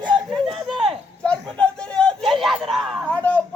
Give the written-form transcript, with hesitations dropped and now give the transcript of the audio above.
தெரியாது. சர்ப்பனா தெரியாது. தெரியாதுடா. ஆடா.